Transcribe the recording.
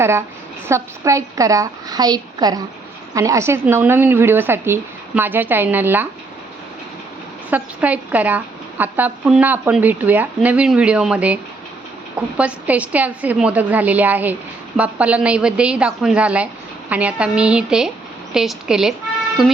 करा, सबस्क्राईब करा, हाईप करा आणि असेच नवनवीन व्हिडिओसाठी माझ्या चॅनलला सबस्क्राईब करा. आता पुन्हा आपण भेटूया नवीन व्हिडिओमध्ये. खूपच टेस्टी असे मोदक झालेले आहे. बाप्पाला नैवेद्यही दाखवून झाला आहे आणि आता मीही ते टेस्ट केलेत. तुम्ही.